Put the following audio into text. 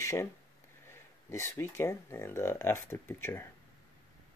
This weekend and the after picture.